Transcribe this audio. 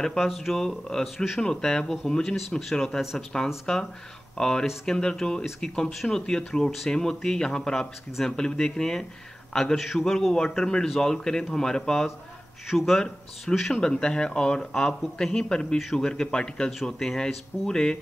हमारे पास जो सोल्यूशन होता है वो होमोजेनियस मिक्सचर होता है सब्सटेंस का, और इसके अंदर जो इसकी कॉम्पोजिशन होती है थ्रू आउट सेम होती है। यहाँ पर आप इसकी एग्जांपल भी देख रहे हैं। अगर शुगर को वाटर में डिसॉल्व करें तो हमारे पास शुगर सोल्यूशन बनता है और आपको कहीं पर भी शुगर के पार्टिकल्स जो होते हैं इस पूरे